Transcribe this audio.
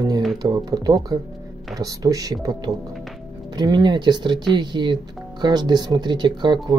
Этого потока растущий поток. Применяйте стратегии, каждый смотрите, как